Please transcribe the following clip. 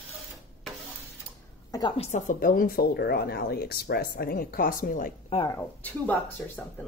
I got myself a bone folder on AliExpress. I think it cost me like, I don't know, $2 or something.